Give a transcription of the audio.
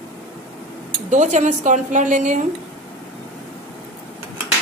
2 चम्मच कॉर्नफ्लोर लेंगे हम।